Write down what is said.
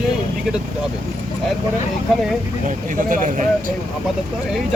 Indicator দিতে হবে। এরপরে এখানে আপাতত এই।